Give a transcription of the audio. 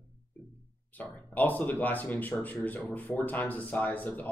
Sorry. Also, the glassy-winged sharpshooter is over 4 times the size of the